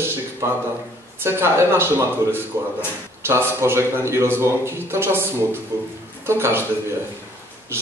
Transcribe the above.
Deszczyk pada, CKE nasze matury składa. Czas pożegnań i rozłąki to czas smutku, to każdy wie.